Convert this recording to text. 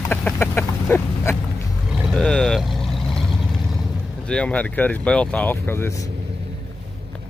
Jim had to cut his belt off because it's